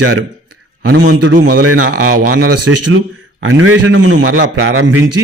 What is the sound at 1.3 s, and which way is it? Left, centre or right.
Speech, right.